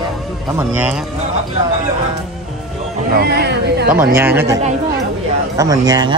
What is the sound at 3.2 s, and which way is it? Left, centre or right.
Speech, right.